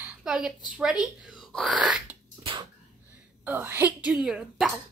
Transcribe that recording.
Gotta get this ready. Oh, I hate Junior about.